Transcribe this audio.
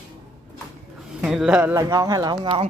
Là ngon hay là không ngon?